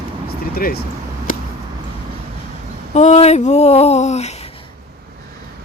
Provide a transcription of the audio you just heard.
Стрітрейсер. Ой бой.